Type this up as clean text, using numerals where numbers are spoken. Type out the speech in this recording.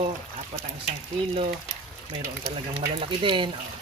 Apat ang isang kilo. Mayroon talagang malalaki din. Oh.